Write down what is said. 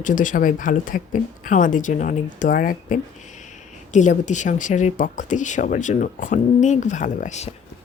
পর্যন্ত সবাই ভালো থাকবেন, আমাদের জন্য অনেক দোয়া রাখবেন। লীলাবতী সংসারের পক্ষ থেকে সবার জন্য অনেক ভালোবাসা।